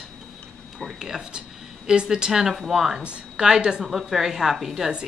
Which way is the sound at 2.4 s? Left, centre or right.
Centre.